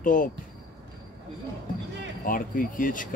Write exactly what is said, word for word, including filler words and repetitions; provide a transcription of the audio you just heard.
Top. Farkı ikiye çıkar.